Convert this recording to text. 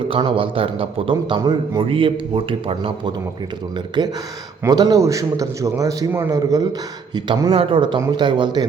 வாழ்த்தாக இருந்தால் போதும், தமிழ் மொழியை போற்றி பாடினா போதும் அப்படின்றது ஒன்று இருக்குது. முதல்ல ஒரு விஷயம் தெரிஞ்சுக்கோங்க, சீமான் அவர்கள் தமிழ்நாட்டோட தமிழ் தாய் வாழ்த்தை.